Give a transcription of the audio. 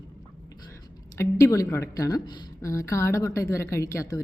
അടിപൊളി പ്രോഡക്റ്റാണ്. കാടമുട്ട ഇതുവരെ കഴിക്കാത്തവർ.